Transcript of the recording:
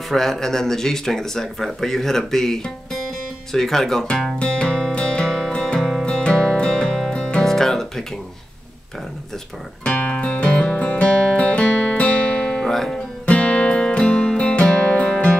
Fret and then the G string at the second fret, but you hit a B, so you kind of go. It's kind of the picking pattern of this part. Right?